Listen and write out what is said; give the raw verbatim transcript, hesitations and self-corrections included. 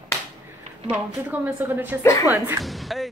Bom, tudo começou quando eu tinha cinco anos.